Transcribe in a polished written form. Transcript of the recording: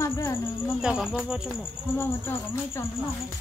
Cho con bò bò cho một. Con bò một cho con mấy cho nó.